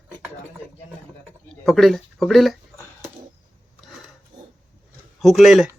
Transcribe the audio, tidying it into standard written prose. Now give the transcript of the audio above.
પકડી લે, પકડી લે, હુક લઈ લે.